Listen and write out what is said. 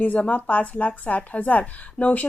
जमा 5,60,900.